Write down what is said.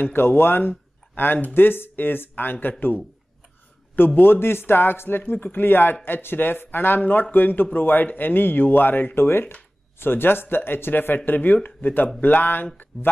Anchor 1 and this is anchor 2. To both these tags, let me quickly add href, and I'm not going to provide any URL to it. So just the href attribute with a blank.